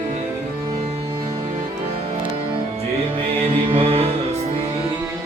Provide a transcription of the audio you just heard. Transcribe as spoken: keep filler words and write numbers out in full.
જે મેરી મસ્તી.